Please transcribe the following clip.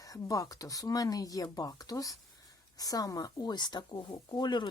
Бактус. У мене є бактус, саме ось такого кольору.